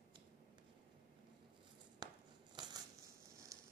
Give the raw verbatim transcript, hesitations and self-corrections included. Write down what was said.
(no speech)